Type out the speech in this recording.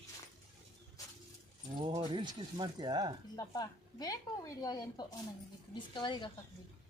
ಓಹೋ, ರೀಲ್ಸ್ ಗೀಲ್ಸ್ ಮಾಡ್ತೀಯಾ? ಇಲ್ಲಪ್ಪ, ಬೇಕು ವಿಡಿಯೋ ಎಂತೋ ನನಗೆ ಡಿಸ್ಕವರಿಗೆ ಹಾಕಬೇಕು.